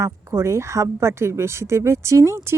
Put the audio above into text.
মাপ করে হাফ বাটির বেশি দেবে চিনি।